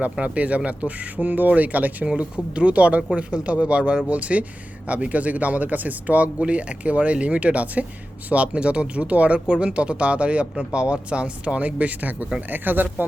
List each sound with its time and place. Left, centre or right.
0.0 s speech: right
2.0 s speech: right